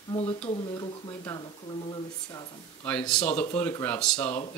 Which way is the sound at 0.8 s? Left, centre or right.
Centre.